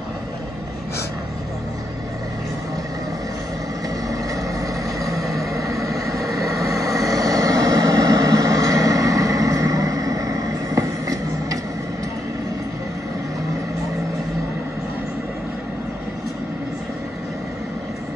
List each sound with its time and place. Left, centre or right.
4.1 s vehicle: right
5.1 s vehicle: centre
6.7 s vehicle: right